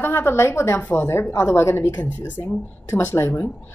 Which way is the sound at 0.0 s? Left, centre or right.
Left.